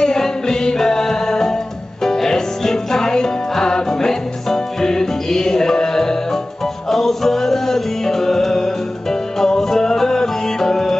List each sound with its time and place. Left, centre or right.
0.0 s music: centre